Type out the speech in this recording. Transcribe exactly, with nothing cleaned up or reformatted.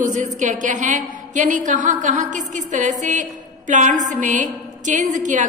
Uses क्या क्या हैं, यानी कहाँ कहाँ किस किस तरह से प्लांट्स में चेंज किया।